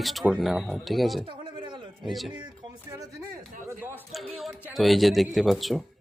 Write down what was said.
Mixed করে নেওয়া হয়, ঠিক আছে। এই যে তো এই যে দেখতে পাচ্ছ।